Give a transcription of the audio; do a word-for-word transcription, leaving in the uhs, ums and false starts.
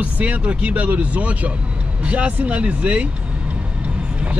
Centro aqui em Belo Horizonte, ó. Já sinalizei.